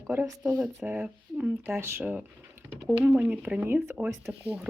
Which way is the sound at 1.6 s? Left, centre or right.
Right.